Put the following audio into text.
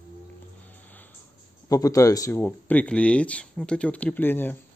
Попытаюсь его приклеить, вот эти вот крепления.